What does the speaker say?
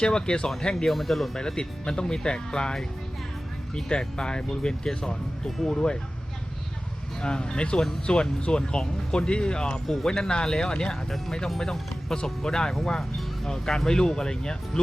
ใช่ว่าเกสรแท่งเดียวมันจะหล่นไปแล้วติด มันต้องมีแตกปลาย มีแตกปลายบริเวณเกสรตัวผู้ด้วย ในส่วนของคนที่ปลูกไว้นานๆแล้ว อันเนี้ยอาจจะไม่ต้องผสมก็ได้ เพราะว่าการไว้ลูกอะไรเงี้ย